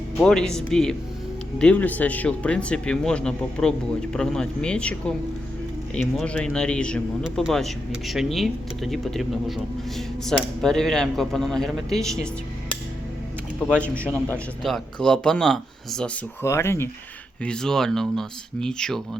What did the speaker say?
По різьбі дивлюся, що в принципі можна попробувати прогнати метчиком і може і наріжемо. Ну, побачимо. Якщо ні, то тоді потрібно гужон. Все, перевіряємо клапана на герметичність і побачимо, що нам далі. Так, клапана засухарені. Візуально у нас нічого.